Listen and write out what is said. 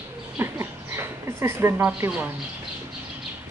This is the naughty one.